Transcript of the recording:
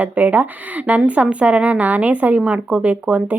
ಬೇಡ, ನನ್ನ ಸಂಸಾರನ ನಾನೇ ಸರಿ ಮಾಡ್ಕೋಬೇಕು ಅಂತ.